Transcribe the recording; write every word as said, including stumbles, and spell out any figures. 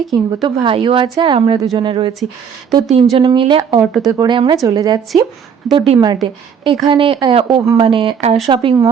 কিনবো। তো ভাইও আছে আর আমরা দুজনে রয়েছি, তো তিনজনে মিলে অটোতে করে আমরা চলে যাচ্ছি তো ডিমার্টে। এখানে ও মানে শপিং মল।